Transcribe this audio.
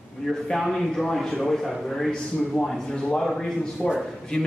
Your founding drawing should always have very smooth lines. There's a lot of reasons for it. If you